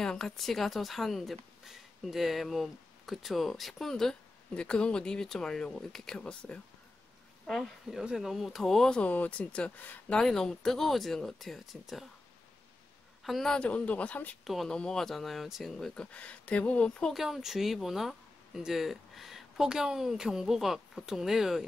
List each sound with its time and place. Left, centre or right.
0.0 s a woman's voice: centre
7.9 s speech: centre
10.2 s speech: centre
13.2 s a woman's voice: centre
13.7 s speech: centre
14.4 s speech: centre
15.9 s speech: centre
17.1 s speech: centre